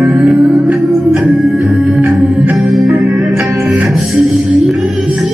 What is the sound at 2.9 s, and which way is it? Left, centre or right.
Music, right.